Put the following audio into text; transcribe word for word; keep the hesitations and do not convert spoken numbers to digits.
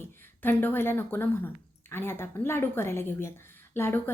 थंड व्हायला नको ना म्हणून. आणि आता आपण लाडू करायला घेऊयात. लाडू.